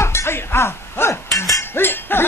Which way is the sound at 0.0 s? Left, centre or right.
Left.